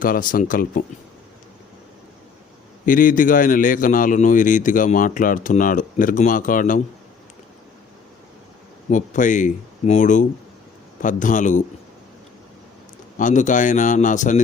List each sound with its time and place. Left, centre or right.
0.0 s speech: left
2.8 s a man's voice: left
8.9 s a man's voice: left
13.1 s a man's voice: left